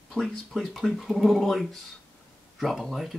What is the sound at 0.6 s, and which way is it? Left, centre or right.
Speech, centre.